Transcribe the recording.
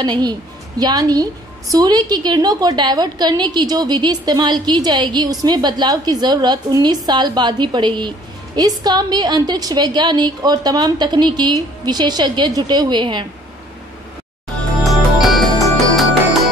नहीं। यानी सूर्य की किरणों को डाइवर्ट करने की जो विधि इस्तेमाल की जाएगी उसमें बदलाव की जरूरत 19 साल बाद ही पड़ेगी। इस काम में अंतरिक्ष वैज्ञानिक और तमाम तकनीकी विशेषज्ञ जुटे हुए हैं।